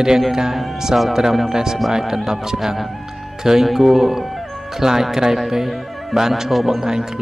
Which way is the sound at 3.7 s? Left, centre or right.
Centre.